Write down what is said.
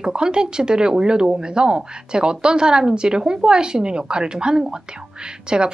그 컨텐츠들을 올려놓으면서 제가 어떤 사람인지를 홍보할 수 있는 역할을 좀 하는 것 같아요. 제가.